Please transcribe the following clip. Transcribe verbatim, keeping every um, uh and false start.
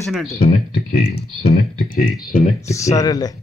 అంటే Synecdoche, synecdoche, synecdoche. సరేలే.